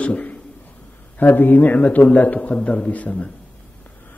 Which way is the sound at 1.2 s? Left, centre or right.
Left.